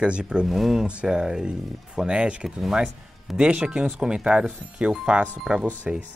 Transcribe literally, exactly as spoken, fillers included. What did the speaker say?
De pronúncia e fonética e tudo mais, deixa aqui nos comentários que eu faço para vocês.